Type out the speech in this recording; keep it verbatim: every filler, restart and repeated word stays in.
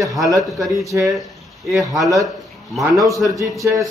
હાલત કરી છે એ હાલત માનવ સર્જિત છે.